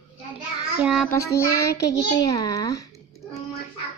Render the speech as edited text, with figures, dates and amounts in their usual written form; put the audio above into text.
Ya pastinya kayak gitu ya.